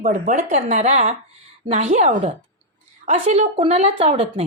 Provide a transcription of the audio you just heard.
बडबड करणारा नाही आवडत. असे लोक कोणालाच आवडत नाही.